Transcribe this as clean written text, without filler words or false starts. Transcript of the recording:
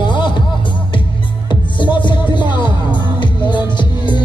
Shaktimaan.